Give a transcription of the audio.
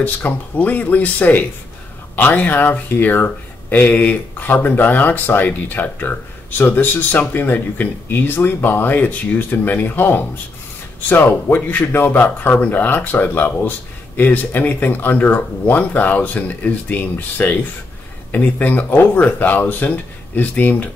It's completely safe. I have here a carbon dioxide detector. So this is something that you can easily buy. It's used in many homes. So what you should know about carbon dioxide levels is anything under 1,000 is deemed safe. Anything over 1,000 is deemed